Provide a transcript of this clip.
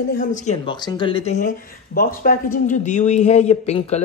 पहले हम इसकी अनबॉक्सिंग कर लेते हैं। बॉक्स पैकेजिंग जो दी हुई है ये पिंक कलर।